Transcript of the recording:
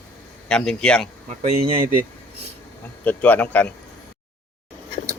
ยามเที่ยง มักไปใหญ่ๆติ ๆจวดๆน้ำกัน